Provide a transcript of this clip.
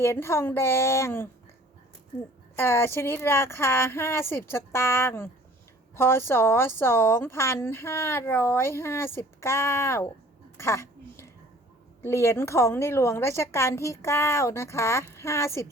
รียญทองแดง ชนิดราคา 50 สตางค์พศ 2559 ค่ะ เหรียญของในหลวงรัชกาลที่ 9 นะคะ 50